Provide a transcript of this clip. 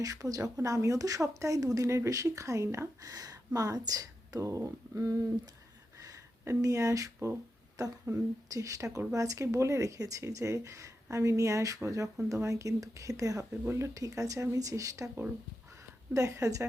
আসবো যখন, আমিও তো সপ্তাহে দুদিনের বেশি খাই না মাছ, তো নিয়ে আসবো তখন চেষ্টা করবো। আজকে বলে রেখেছি যে আমি নিয়ে আসবো যখন, তোমায় কিন্তু খেতে হবে। বললো ঠিক আছে আমি চেষ্টা করব, দেখা যাক।